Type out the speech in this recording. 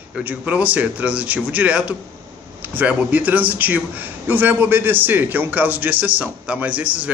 Eu digo para você, transitivo direto, verbo bitransitivo e o verbo obedecer, que é um caso de exceção, tá? Mas esses